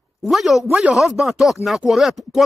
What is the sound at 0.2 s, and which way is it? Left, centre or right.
Speech, centre.